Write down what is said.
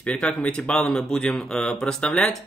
Теперь как мы эти баллы будем проставлять?